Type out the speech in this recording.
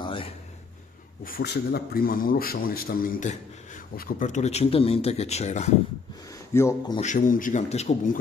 O forse della prima, non lo so onestamente. Ho scoperto recentemente che c'era. Io conoscevo un gigantesco bunker.